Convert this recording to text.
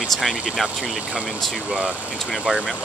Anytime you get an opportunity to come into an environment